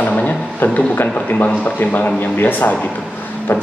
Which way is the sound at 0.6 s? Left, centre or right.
Left.